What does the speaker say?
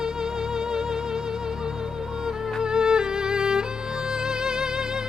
(no speech)